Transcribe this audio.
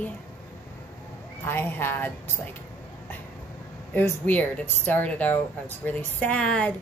I had, like, it was weird. It started out, I was really sad.